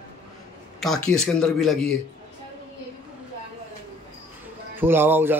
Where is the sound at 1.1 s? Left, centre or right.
Centre.